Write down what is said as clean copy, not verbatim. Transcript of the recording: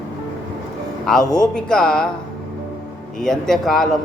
ఆ ఓపిక ఈ అంత్యకాలం.